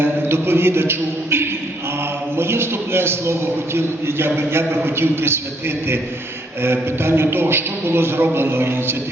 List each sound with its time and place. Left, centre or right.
0.0 s a man's voice: right